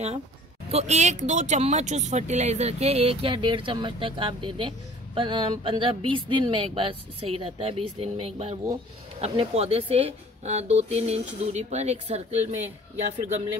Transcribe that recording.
आप। तो 1-2 चम्मच उस फर्टिलाइज़र के, 1 या 1.5 चम्मच तक आप दे दें। 15-20 दिन में एक बार सही रहता है। 20 दिन में एक बार वो अपने पौधे से 2-3 इंच दूरी पर एक सर्कल में या फिर गमले।